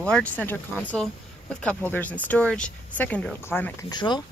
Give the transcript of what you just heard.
Large center console with cup holders and storage, second row climate control.